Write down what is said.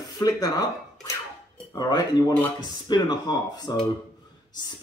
Flick that up, all right, and you want like a spin and a half. So spin.